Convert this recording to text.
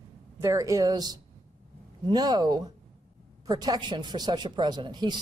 There is no protection for such a president. He